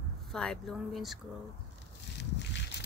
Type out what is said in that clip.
5 Long Beans Grove.